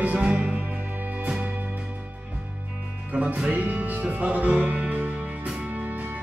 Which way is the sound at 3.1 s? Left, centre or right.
Right.